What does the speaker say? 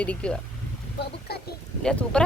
ഇരിക്കുക. സൂപ്പർ.